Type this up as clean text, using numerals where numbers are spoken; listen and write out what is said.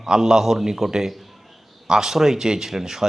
আল্লাহর নিকটে আশ্রয় চেয়েছিলেন।